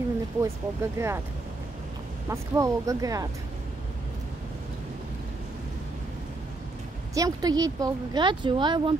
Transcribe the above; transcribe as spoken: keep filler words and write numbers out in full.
Поезд Волгоград. Москва-Волгоград. Тем, кто едет по Волгоград, желаю вам.